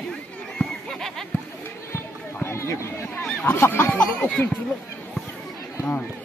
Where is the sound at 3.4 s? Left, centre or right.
Left.